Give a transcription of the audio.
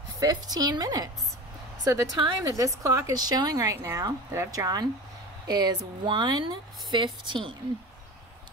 15 minutes. So the time that this clock is showing right now that I've drawn is 1:15.